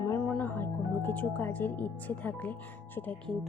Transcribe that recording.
আমার মনে হয় কোনো কিছু কাজের ইচ্ছে থাকলে সেটা কিন্তু।